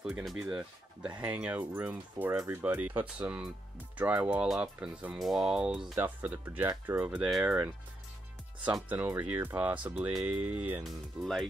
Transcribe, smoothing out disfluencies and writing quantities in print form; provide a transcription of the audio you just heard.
Going to be the hangout room for everybody. Put some drywall up and some walls, stuff for the projector over there, and something over here possibly, and lights.